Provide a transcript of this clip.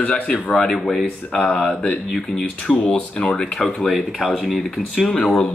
There's actually a variety of ways that you can use tools in order to calculate the calories you need to consume in order to